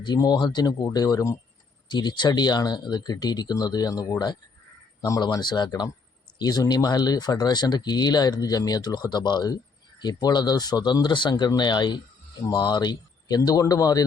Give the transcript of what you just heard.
അതിമോഹത്തിന് കൂടി ഒരു തിരിച്ചടിയാണ് ഇത് കിട്ടിയിരിക്കുന്നത് എന്നുകൂടെ നമ്മൾ മനസ്സിലാക്കണം. ഈ സുന്നി മഹല്ല് ഫെഡറേഷന്റെ കീഴിലായിരുന്നു ജംഇയ്യത്തുൽ ഖുതബാ. ഇപ്പോൾ അത് സ്വതന്ത്ര സംഘടനയായി മാറി. എന്തുകൊണ്ട് മാറി?